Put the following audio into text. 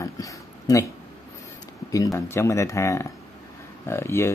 នេះ in អញ្ចឹងមានន័យថាយើង។